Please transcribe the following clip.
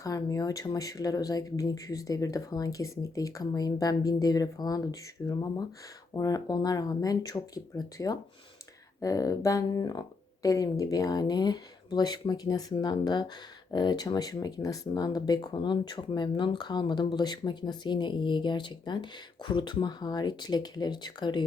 Çıkarmıyor. Çamaşırları özellikle 1200 devirde falan kesinlikle yıkamayın. Ben 1000 devire falan da düşürüyorum ama ona rağmen çok yıpratıyor. Ben dediğim gibi yani bulaşık makinesinden de çamaşır makinesinden de Beko'nun çok memnun kalmadım. Bulaşık makinesi yine iyi gerçekten. Kurutma hariç lekeleri çıkarıyor.